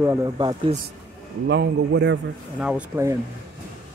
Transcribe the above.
About this long or whatever, and I was playing.